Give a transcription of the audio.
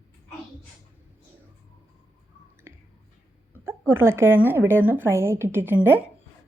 ഉരുളക്കിഴങ്ങ് ഇവിടെ ഒന്ന് ഫ്രൈ ആയി കിട്ടിയിട്ടുണ്ട്.